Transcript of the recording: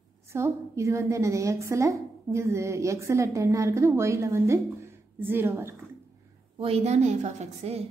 So இது வந்து என்னது? எக்ஸில் இங்கே எக்ஸில் 10ஆக இருக்குது, ஒயில் வந்து 0வாக இருக்குது. ஒய் தானே F of x.